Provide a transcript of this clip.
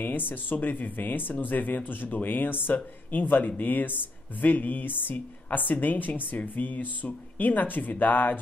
Sobrevivência nos eventos de doença, invalidez, velhice, acidente em serviço, inatividade.